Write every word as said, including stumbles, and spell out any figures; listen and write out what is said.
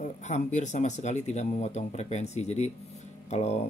Hampir sama sekali tidak memotong frekuensi. Jadi kalau